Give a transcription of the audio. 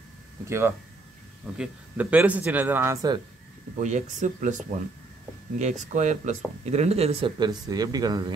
ஓகேவா? ஓகே, இந்த பெருசு சின்னது சார். இப்போ x plus 1, இங்கே X square plus 1, இது ரெண்டுத்து எது சார் பெருசு? எப்படி கண்டுபிடிப்பீங்க?